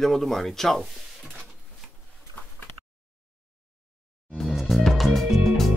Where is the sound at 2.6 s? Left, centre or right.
Left.